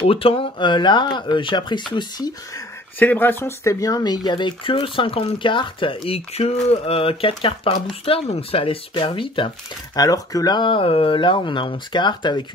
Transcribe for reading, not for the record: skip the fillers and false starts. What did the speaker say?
Autant là, j'apprécie aussi. Célébration, c'était bien, mais il n'y avait que 50 cartes et que 4 cartes par booster, donc ça allait super vite. Alors que là, on a 11 cartes avec